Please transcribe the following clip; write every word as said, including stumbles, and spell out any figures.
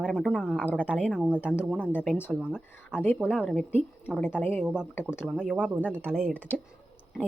அவரை மட்டும் நான் அவரோட தலையை நாங்கள் உங்களுக்கு தந்துருவோம்னு அந்த பெண் சொல்லுவாங்க. அதே போல் அவரை வெட்டி அவருடைய தலையை யோவாப்கிட்ட கொடுத்துருவாங்க. யோவாபு வந்து அந்த தலையை எடுத்துகிட்டு.